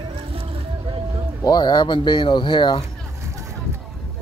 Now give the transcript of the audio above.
Boy, I haven't been out here.